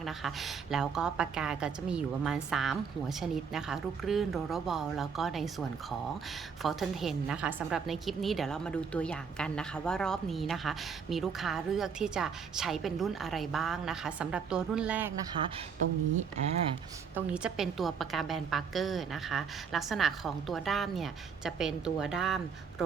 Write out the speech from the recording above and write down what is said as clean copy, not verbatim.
นะคะ แล้วก็ปากกาก็จะมีอยู่ประมาณ 3 หัวชนิดนะคะ ลูกลื่น rollerball แล้วก็ในส่วนของ Fountain Pen นะคะสำหรับในคลิปนี้เดี๋ยวเรามาดูตัวอย่างกันนะคะ ว่ารอบนี้นะคะ มีลูกค้าเลือกที่จะใช้เป็นรุ่นอะไรบ้างนะคะสำหรับตัวรุ่นแรกนะคะ ตรงนี้จะเป็นตัวปากกาแบรนด์ Parker นะคะ ลักษณะของตัวด้ามเนี่ยจะเป็นตัวด้าม